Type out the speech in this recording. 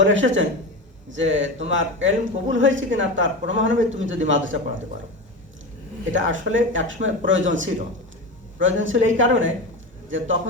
বলে এসেছেন যে তোমার এলম কবুল হয়েছে কিনা তার প্রমাণ হবে তুমি যদি মাদ্রাসা পড়াতে পারো। এটা আসলে একসময় প্রয়োজন ছিল এই কারণে যে তখন।